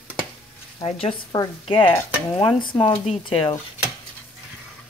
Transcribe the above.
I just forget one small detail.